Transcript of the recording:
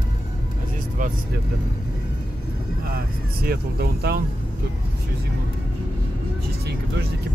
А здесь 20 лет, да. А Сиэтл downtown. Тут всю зиму частенько дождики.